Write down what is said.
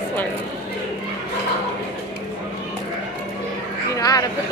One. You know how to put